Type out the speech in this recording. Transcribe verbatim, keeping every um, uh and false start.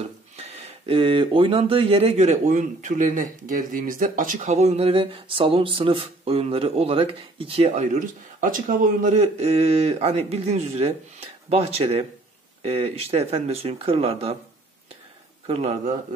E, oynandığı yere göre oyun türlerine geldiğimizde açık hava oyunları ve salon sınıf oyunları olarak ikiye ayırıyoruz. Açık hava oyunları e, hani bildiğiniz üzere bahçede, e, işte efendime söyleyeyim kırlarda, kırlarda.